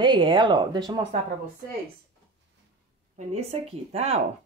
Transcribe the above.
Ela, ó, deixa eu mostrar pra vocês. Foi nesse aqui, tá, ó.